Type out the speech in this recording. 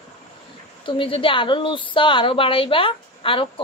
তুমি যদি আরও লুজ চাও আরও বাড়াইবা, আরও।